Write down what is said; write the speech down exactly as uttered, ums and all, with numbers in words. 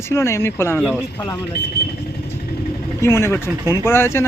ছিল না এমনি খোলামেলা অবস্থা? এমনি খোলামেলা ছিল। কি মনে করছেন, ফোন করা হয়েছে না?